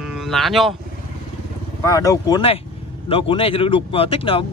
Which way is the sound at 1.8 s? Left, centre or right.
Centre.